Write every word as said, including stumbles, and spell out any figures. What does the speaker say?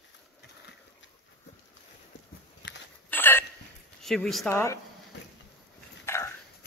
Should we stop?